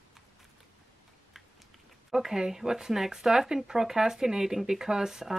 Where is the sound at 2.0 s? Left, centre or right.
Centre.